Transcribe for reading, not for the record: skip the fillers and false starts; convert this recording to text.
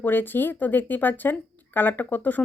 পড়েছি। তো দেখতেই পাচ্ছেন কালারটা কত সুন্দর।